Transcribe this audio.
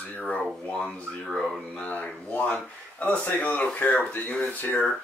01091. And let's take a little care with the units here.